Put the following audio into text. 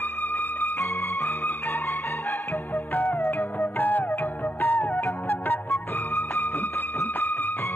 (no speech)